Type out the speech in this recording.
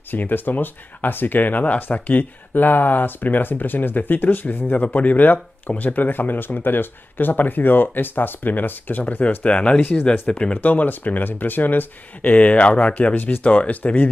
Siguientes tomos. Así que nada, hasta aquí las primeras impresiones de Citrus, licenciado por Ivrea. Como siempre, déjame en los comentarios qué os ha parecido qué os ha parecido este análisis de este primer tomo, las primeras impresiones. Ahora que habéis visto este vídeo.